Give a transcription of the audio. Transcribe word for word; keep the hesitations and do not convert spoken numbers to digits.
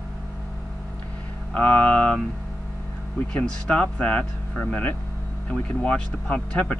Um, we can stop that for a minute, and we can watch the pump temperature.